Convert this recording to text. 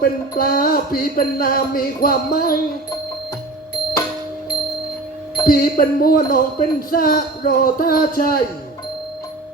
เป็นปลา พี่เป็นน้ำมีความหมาย พี่เป็นบัวน้องเป็นสระรอท่าชาย